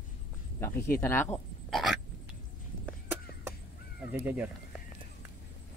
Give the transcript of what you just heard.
Nakikita na ako. Ajajajar.